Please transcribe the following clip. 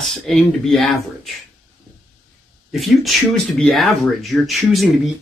Aim to be average. If you choose to be average, you're choosing to be